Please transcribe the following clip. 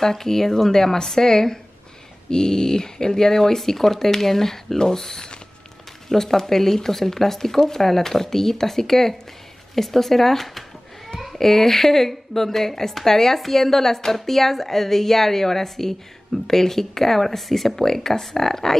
Aquí es donde amasé y el día de hoy sí corté bien los papelitos, el plástico para la tortillita. Así que esto será donde estaré haciendo las tortillas diario. Ahora sí, Bélgica, ahora sí se puede casar. Ay.